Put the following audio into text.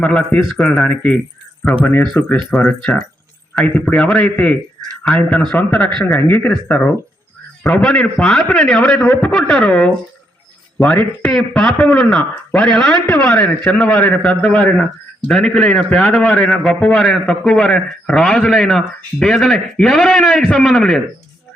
మరలా తీసుకెళ్ళడానికి ప్రభు యేసుక్రీస్తు వారు వచ్చారు. అయితే ఇప్పుడు ఎవరైతే ఆయన తన సొంత రక్షణగా అంగీకరిస్తారో, ప్రభు నేను పాపినని ఎవరైతే ఒప్పుకుంటారో, వారెట్టి పాపములున్నా, వారు ఎలాంటి వారైనా, చిన్నవారైనా పెద్దవారైనా, ధనికులైన పేదవారైనా, గొప్పవారైనా తక్కువ వారైనా, రాజులైనా బీదలైనా, ఎవరైనా ఆయనకి సంబంధం లేదు.